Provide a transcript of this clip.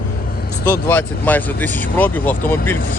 120 майже тисяч пробігу, автомобіль.